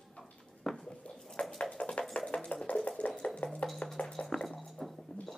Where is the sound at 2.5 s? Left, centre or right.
Left.